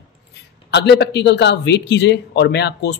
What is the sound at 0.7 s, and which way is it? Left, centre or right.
A man's voice, left.